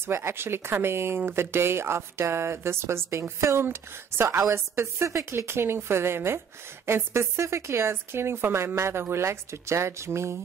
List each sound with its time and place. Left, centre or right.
0.0 s speech: right